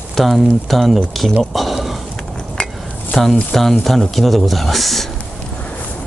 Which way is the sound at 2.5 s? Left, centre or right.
Centre.